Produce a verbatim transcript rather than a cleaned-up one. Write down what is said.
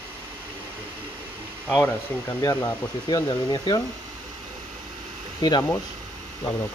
Ahora, sin cambiar la posición de alineación, giramos la broca.